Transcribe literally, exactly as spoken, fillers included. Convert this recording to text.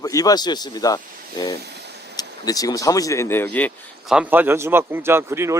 이발소였습니다. 예. 근데 지금 사무실에 있네요. 여기 간판 현수막 공장, 그린올.